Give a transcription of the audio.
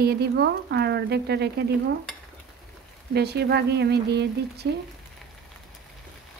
দিয়ে দিব আর অর্ধেকটা রেখে দিব। বেশিরভাগই আমি দিয়ে দিচ্ছি।